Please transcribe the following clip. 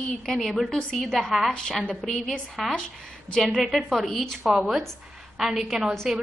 You can able to see the hash and the previous hash generated for each forwards, and you can also able